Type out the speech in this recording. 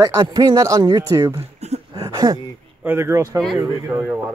I'm putting that on YouTube. Are the girls coming? Or are they gonna...